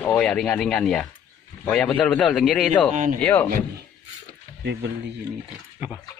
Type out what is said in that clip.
Oh ya, ringan-ringan ya. Oh ya, betul betul, tenggiri itu. Yuk. Beli ini itu. Apa?